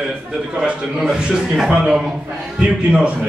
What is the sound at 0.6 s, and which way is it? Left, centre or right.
A man's voice, centre.